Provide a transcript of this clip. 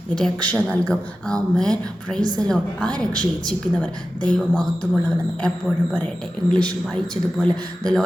രക്ഷ നൽകും. ആമേൻ. Praise the Lord. ആ രക്ഷ ഇച്ഛിക്കുന്നവർ ദൈവമഹത്വമുള്ളവനെന്ന് എപ്പോഴും പറയട്ടെ. ഇംഗ്ലീഷിൽ വായിച്ചതുപോലെ, the Lord.